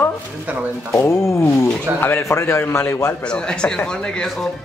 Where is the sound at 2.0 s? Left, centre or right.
Left.